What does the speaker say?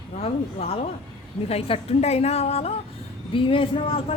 రావు వాలో మీకు అవి కట్టుండి అయినా వాళ్ళు బియ్యం వేసిన వాళ్ళతో.